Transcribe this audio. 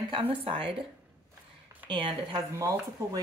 On the side, and it has multiple ways.